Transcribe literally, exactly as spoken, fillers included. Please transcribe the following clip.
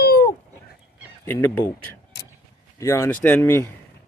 In the boat. Y'all understand me?